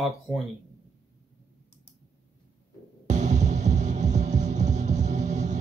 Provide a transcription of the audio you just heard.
Horny.